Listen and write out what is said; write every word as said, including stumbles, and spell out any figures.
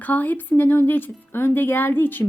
K hepsinden önde, önde geldiği için.